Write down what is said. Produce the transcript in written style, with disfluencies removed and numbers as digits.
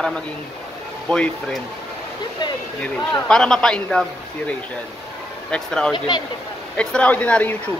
Maging boyfriend ni Rachel. Para mapa-in love si Rachel. Extraordinary. Depende pa. Extraordinary YouTuber.